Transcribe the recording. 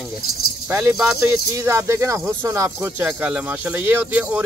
पहली बात तो ये चीज़ आप देखें ना, हुस्न आप खुद चेक कर ले माशाल्लाह। ये होती है।